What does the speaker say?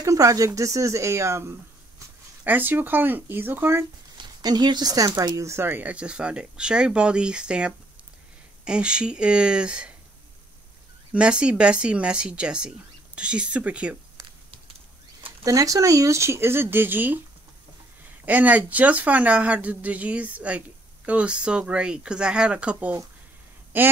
Second project, this is a, as you would call it, an easel card. And here's the stamp I use. Sorry, I just found it. Sherry Baldy stamp. And she is Messy Bessie Messy Jessie. So she's super cute. The next one I used, she is a digi. And I just found out how to do digis. Like, it was so great because I had a couple.